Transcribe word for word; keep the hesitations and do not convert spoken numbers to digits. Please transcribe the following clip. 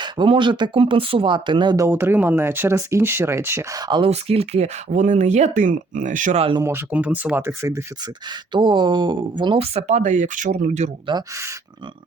Ви можете компенсувати недоотримане через інші речі, але оскільки вони не є тим, що реально може компенсувати цей дефіцит, то воно все падає як в чорну діру. Да?